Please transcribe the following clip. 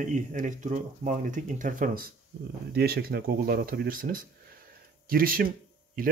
Electromagnetic Interference diye şeklinde Google'da aratabilirsiniz. Girişim ile.